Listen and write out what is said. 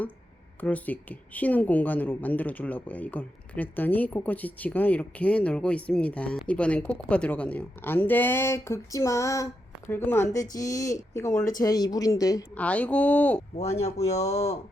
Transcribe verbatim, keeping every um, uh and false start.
그럴 수 있게 쉬는 공간으로 만들어 주려고요, 이걸. 그랬더니 코코치치가 이렇게 놀고 있습니다. 이번엔 코코가 들어가네요. 안돼, 긁지마. 긁으면 안 되지. 이거 원래 제 이불인데. 아이고, 뭐하냐고요.